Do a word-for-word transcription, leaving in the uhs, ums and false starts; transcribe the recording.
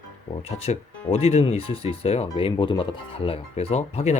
뭐 좌측 어디든 있을 수 있어요. 메인보드마다 다 달라요. 그래서 확인할